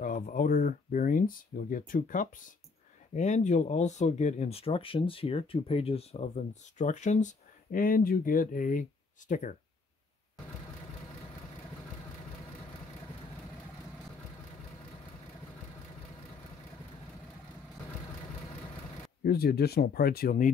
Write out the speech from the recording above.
Of outer bearings. You'll get 2 cups, and you'll also get instructions here, 2 pages of instructions, and you get a sticker. Here's the additional parts you'll need.